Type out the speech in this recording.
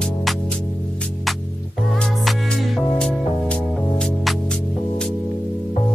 (no speech)